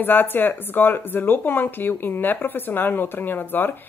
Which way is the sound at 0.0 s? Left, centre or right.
Left.